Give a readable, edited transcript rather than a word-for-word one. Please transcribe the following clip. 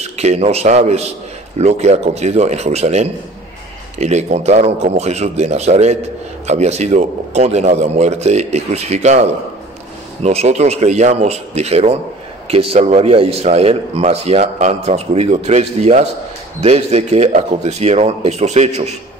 Que no sabes lo que ha acontecido en Jerusalén? Y le contaron cómo Jesús de Nazaret había sido condenado a muerte y crucificado. Nosotros creíamos, dijeron, que salvaría a Israel, mas ya han transcurrido 3 días desde que acontecieron estos hechos.